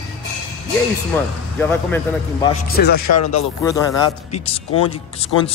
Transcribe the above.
E é isso, mano. Já vai comentando aqui embaixo o que vocês acharam da loucura do Renato. Pique esconde, esconde,